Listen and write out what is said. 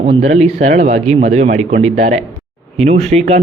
ಒಂದರಲ್ಲಿ ಸರಳವಾಗಿ ಮದುವೆ ಮಾಡಿಕೊಂಡಿದ್ದಾರೆ. ಇನ್ನು ಶ್ರೀಕಾಂತ್.